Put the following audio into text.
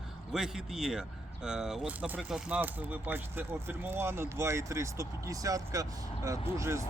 Вихід є. От, наприклад, нас, ви бачите, Opel Movano 2.3 150, дуже.